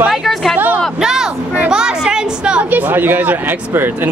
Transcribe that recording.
Bikers can't go up. No, bus and stuff. Wow, you guys are experts. And